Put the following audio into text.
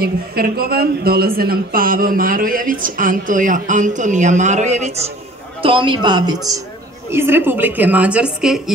Hrgova dolaze nam Pavo Marojević, Antonija Marojević, Tomi Babić. Iz Republike Mađarske.